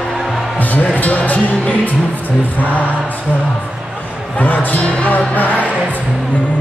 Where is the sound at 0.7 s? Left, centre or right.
Left.